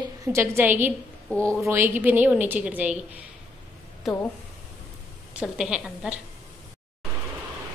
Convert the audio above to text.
जग जाएगी, वो रोएगी भी नहीं और नीचे गिर जाएगी। तो चलते हैं अंदर।